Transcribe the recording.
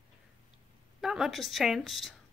Not much has changed.